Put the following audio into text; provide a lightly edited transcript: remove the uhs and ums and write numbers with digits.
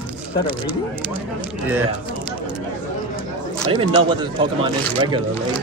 Is that a rating? Yeah. I don't even know what this Pokemon is regularly.